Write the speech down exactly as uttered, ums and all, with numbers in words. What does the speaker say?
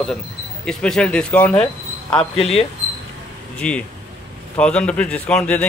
Thousand special discount है आपके लिए जी, thousand rupees discount दे देंगे।